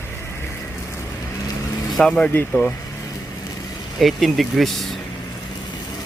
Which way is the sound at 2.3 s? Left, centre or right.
Left.